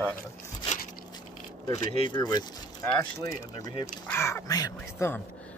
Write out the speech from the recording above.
Their behavior with Ashley and their behavior... Ah, man, my thumb.